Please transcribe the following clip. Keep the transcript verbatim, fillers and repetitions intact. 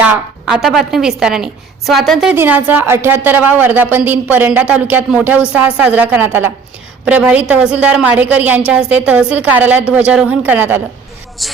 आता बातमी विस्ताराने. स्वातंत्र्य दिनाचा अठ्याहत्तरावा वर्धापन दिन परंडा तालुक्यात मोठ्या उत्साहात साजरा करण्यात आला. प्रभारी तहसीलदार माढेकर यांच्या हस्ते तहसील कार्यालयात ध्वजारोहण करण्यात आलं.